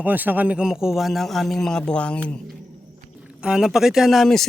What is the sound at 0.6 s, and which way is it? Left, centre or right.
Speech, centre.